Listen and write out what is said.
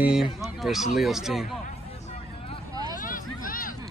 Team versus Leo's team.